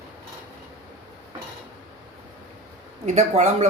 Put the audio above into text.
இதை குழம்புல.